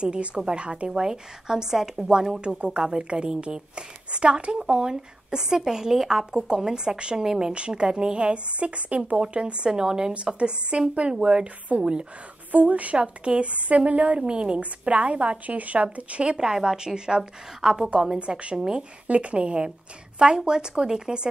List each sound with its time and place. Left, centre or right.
0.0 s a woman's voice: right
0.9 s speech: right
2.4 s a woman's voice: right
4.6 s speech: right
7.5 s a woman's voice: right
9.2 s a woman's voice: right
9.7 s speech: right
10.1 s a woman's voice: right
12.4 s a woman's voice: right
12.9 s a woman's voice: right
14.2 s a woman's voice: right
14.6 s a woman's voice: right
16.3 s speech: centre
18.2 s a woman's voice: right